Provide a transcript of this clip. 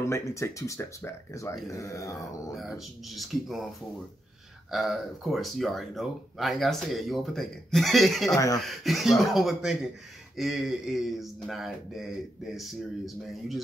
Make me take two steps back. It's like, Yeah. Nah, just keep going forward. Of course, you already know. I ain't gotta say it. You overthinking. I am. You overthinking. It is not that serious, man. You just